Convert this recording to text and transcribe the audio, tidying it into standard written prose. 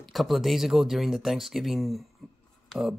A couple of days ago during the Thanksgiving